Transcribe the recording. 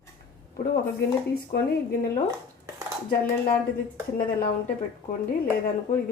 ఇప్పుడు ఒక గిన్నె తీసుకొని గిన్నెలో జల్లెడ లాంటిది చిన్నది ఎలా ఉంటే పెట్టుకోండి, లేదనుకో ఇది.